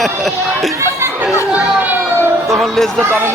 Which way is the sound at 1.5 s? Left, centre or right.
Right.